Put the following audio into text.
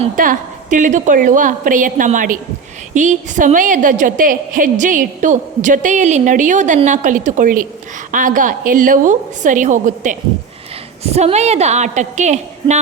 ಅಂತ ತಿಳಿದುಕೊಳ್ಳುವ ಪ್ರಯತ್ನ ಮಾಡಿ. ಈ ಸಮಯದ ಜೊತೆ ಹೆಜ್ಜೆ ಇಟ್ಟು ಜೊತೆಯಲ್ಲಿ ನಡೆಯೋದನ್ನು ಕಲಿತುಕೊಳ್ಳಿ. ಆಗ ಎಲ್ಲವೂ ಸರಿ ಹೋಗುತ್ತೆ. ಸಮಯದ ಆಟಕ್ಕೆ.